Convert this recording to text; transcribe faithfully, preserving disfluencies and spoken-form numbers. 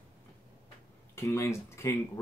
King Lane's King.